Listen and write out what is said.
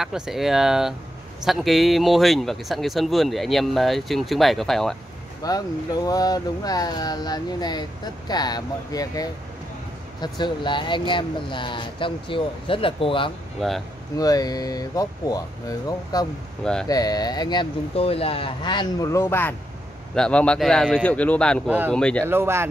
Bác là sẽ sẵn cái mô hình và cái sẵn cái sân vườn để anh em trưng bày có phải không ạ? Vâng, đúng là như này, tất cả mọi việc ấy thật sự là anh em là trong chi hội rất là cố gắng. Và người góp của, người góp công. Và để anh em chúng tôi là han một lô bàn. Dạ vâng, bác ra giới thiệu cái lô bàn của mình ạ. Cái lô bàn.